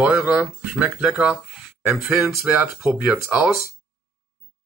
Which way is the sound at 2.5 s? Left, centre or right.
Right.